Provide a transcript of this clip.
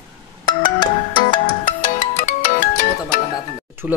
म तपाईँहरूलाई बादमा। ठुलो।